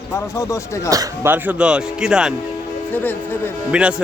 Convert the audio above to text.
1210 টাকা। 1210। কি ধান? 7 7। বিনা।